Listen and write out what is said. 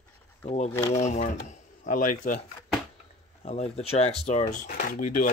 The local Walmart. I like the Trackstars because we do a